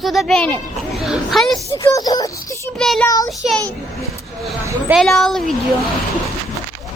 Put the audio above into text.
Da benim. Hani sıkıldı şu belalı şey. Belalı video.